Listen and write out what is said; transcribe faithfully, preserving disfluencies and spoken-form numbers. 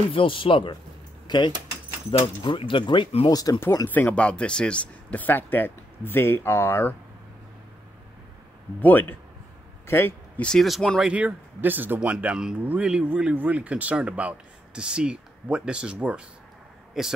Louisville Slugger. Okay, the, the great most important thing about this is the fact that they are wood. Okay, you see this one right here? This is the one that I'm really, really, really concerned about to see what this is worth. It's